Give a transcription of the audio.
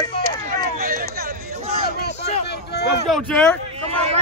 Let's go, Jared.